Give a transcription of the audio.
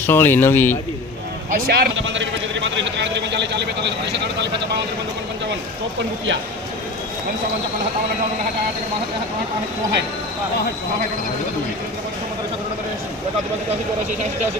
સોળી નવી. આ ચાર 15, 20, 25, 30, 35, 37, 38, 39, 40, 42, 45, 48, 50, 52, 53, 54, 55, 54 રૂપિયા. 55, 56, 57, 58, 59, 60, 61, 62, 63, 64, 65, 64, 86, 84.